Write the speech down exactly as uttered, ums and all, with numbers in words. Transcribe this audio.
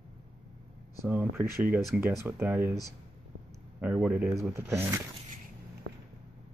So I'm pretty sure you guys can guess what that is, or what it is with the pairing.